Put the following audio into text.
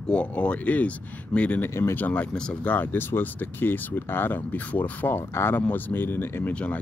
or is made in the image and likeness of God. This was the case with Adam before the fall. Adam was made in the image and likeness.